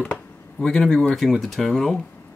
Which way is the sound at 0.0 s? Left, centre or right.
Centre.